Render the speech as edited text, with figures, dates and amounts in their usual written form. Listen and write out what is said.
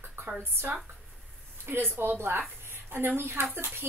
Cardstock. It is all black. And then we have the pink.